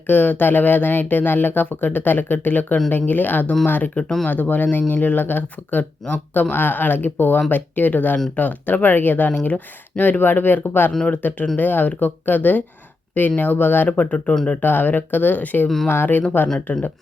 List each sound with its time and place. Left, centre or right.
0.1 s speech: left
9.3 s speech: left
14.6 s speech: left
15.9 s speech: left